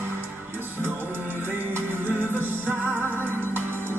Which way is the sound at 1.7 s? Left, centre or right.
Right.